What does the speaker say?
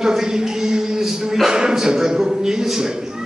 To wyniki zdumiewające. Według mnie jest lepiej.